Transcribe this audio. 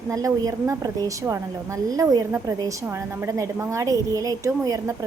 നല്ല ഉയർന്ന പ്രദേശമാണല്ലോ, നല്ല ഉയർന്ന പ്രദേശമാണ്. നമ്മുടെ നെടുമങ്ങാട് ഏരിയയിലെ ഏറ്റവും ഉയർന്ന